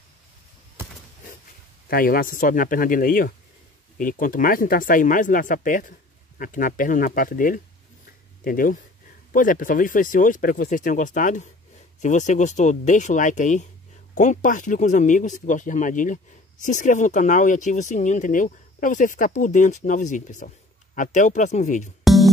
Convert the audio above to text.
Tá aí, o laço sobe na perna dele aí, ó. Ele quanto mais tentar sair, mais o laço aperta. Aqui na perna, na pata dele. Entendeu? Pois é, pessoal, o vídeo foi esse hoje. Espero que vocês tenham gostado. Se você gostou, deixa o like aí. Compartilhe com os amigos que gostam de armadilha. Se inscreva no canal e ative o sininho, entendeu? Pra você ficar por dentro de novos vídeos, pessoal. Até o próximo vídeo.